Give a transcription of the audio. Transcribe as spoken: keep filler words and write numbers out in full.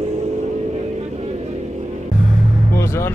What was it?